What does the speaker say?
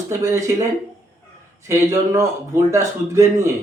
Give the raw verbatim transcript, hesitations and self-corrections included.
বুঝতে পেরেছিলেন, সেই জন্য ভুলটা শুধরে নিয়ে।